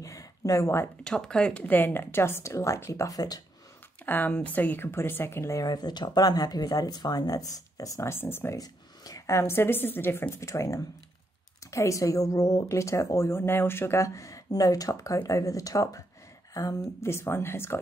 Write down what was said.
no wipe top coat, then just lightly buff it so you can put a second layer over the top. But I'm happy with that, it's fine, that's nice and smooth. So this is the difference between them. Okay, so your raw glitter or your nail sugar, no top coat over the top. This one has got